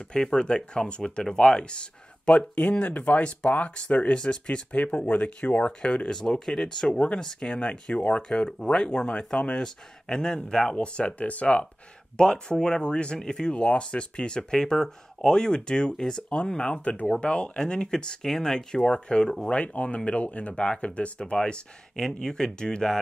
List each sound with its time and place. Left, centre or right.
0.1 s speech: left
6.1 s speech: centre
8.5 s speech: centre; by 11.6 s left
12.2 s speech: centre
16.6 s speech: left; by 19.5 s centre
19.5 s speech: left
21.9 s speech: centre